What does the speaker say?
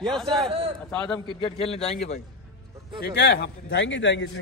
Yes sir. अच्छा आज हम क्रिकेट खेलने जाएंगे भाई, ठीक है? हम जाएंगे।